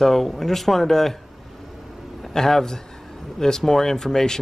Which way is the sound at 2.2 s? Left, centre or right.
Centre.